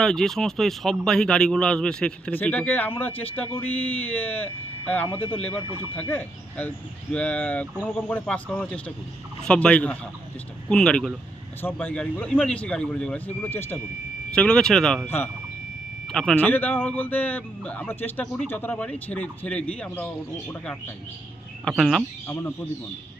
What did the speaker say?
যে সমস্ত এই সববাহী গাড়িগুলো আসবে সেক্ষেত্রে কি? সেটাকে আমরা চেষ্টা করি, আমাদের তো লেবার প্রচুর থাকে, কোনো রকম করে পাস করানোর চেষ্টা করি। সববাহী? হ্যাঁ, চেষ্টা করি। কোন গাড়িগুলো? সব বাইক গাড়িগুলো, ইমার্জেন্সি গাড়িগুলো যেগুলো আছে সেগুলো চেষ্টা করি। সেগুলোকে ছেড়ে দেওয়া হয়? হ্যাঁ। আপনার নাম? ছেড়ে দেওয়া হয় বলতে আমরা চেষ্টা করি যতটা পারি ছেড়ে ছেড়ে দিই, আমরা ওটাকে আটকাই না। আপনার নাম? আমার নাম প্রদীপ মণ্ডল।